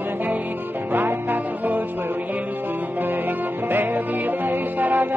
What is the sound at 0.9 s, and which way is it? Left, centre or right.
Music, right.